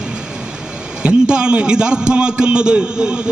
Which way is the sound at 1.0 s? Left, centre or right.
Centre.